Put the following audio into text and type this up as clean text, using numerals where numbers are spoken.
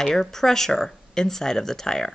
Higher pressure inside of the tire.